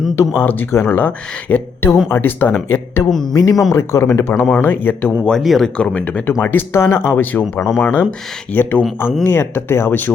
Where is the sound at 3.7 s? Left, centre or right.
Left.